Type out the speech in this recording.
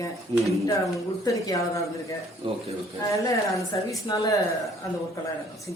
உள்தணிக்கையாளராக இருந்திருக்கேன். Okay okay. அதனால அந்த சர்வீஸ்னால அந்த ஒர்க்கெல்லாம் எனக்கு.